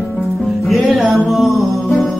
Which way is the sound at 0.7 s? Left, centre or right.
Centre.